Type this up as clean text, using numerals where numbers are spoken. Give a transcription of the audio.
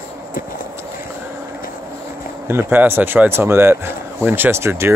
In the past, I tried some of that Winchester Deer.